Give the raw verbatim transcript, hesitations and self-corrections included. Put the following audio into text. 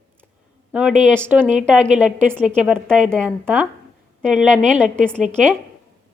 ನೋಡಿ ಎಷ್ಟು ನೀಟಾಗಿ ಲಟ್ಟಿಸಲಿಕ್ಕೆ ಬರ್ತಾ ಇದೆ ಅಂತ, ತೆಳ್ಳನೆ ಲಟ್ಟಿಸಲಿಕ್ಕೆ.